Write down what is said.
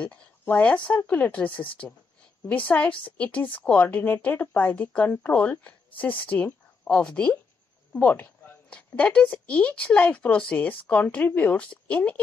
Via circulatory system. Besides, it is coordinated by the control system of the body. That is, each life process contributes in